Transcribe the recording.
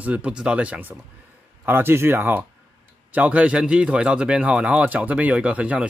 是不知道在想什么。好了，继续啦哈，脚可以前踢腿到这边哈，然后脚这边有一个横向的。